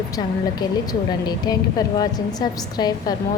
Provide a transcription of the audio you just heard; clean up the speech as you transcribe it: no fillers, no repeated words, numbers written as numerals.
ఛానల్లోకి వెళ్ళి చూడండి. Thank you for watching. Subscribe for more.